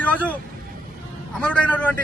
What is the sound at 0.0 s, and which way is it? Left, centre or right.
Vehicle, centre.